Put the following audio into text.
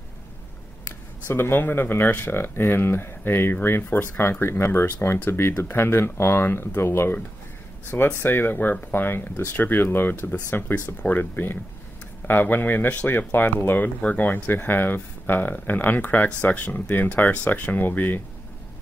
So the moment of inertia in a reinforced concrete member is going to be dependent on the load. So let's say that we're applying a distributed load to the simply supported beam. When we initially apply the load, we're going to have an uncracked section. The entire section will be